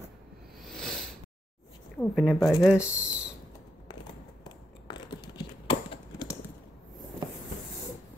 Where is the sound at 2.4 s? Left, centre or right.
Centre.